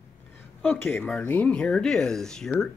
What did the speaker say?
Okay, Marlene, here it is, your